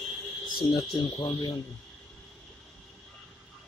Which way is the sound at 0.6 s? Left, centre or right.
Left.